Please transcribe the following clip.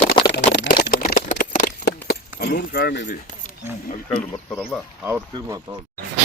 ಅಲ್ಲೂರು ಕಾರಣ ಇದೆ, ಅಧಿಕಾರಿಗಳು ಬರ್ತಾರಲ್ಲ, ಅವ್ರ ತೀರ್ಮಾನ ತಗೊಂಡು.